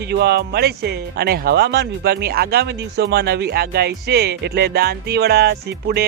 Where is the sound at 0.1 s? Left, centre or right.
Right.